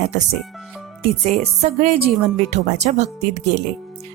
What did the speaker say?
असे. तिचे सगळे जीवन विठोबाच्या भक्तीत गेले.